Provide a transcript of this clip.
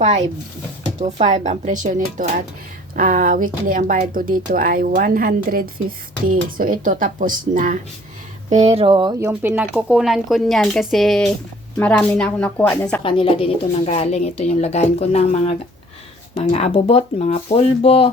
2.5 ang presyo nito at weekly ang bayad ko dito ay 150. So ito tapos na. Pero yung pinagkukunan ko niyan kasi marami na ako nakuha niyan sa kanila din ito nanggaling. Ito yung lagayin ko ng mga abubot, mga pulbo.